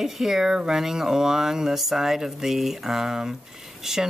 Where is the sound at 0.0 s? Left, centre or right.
Centre.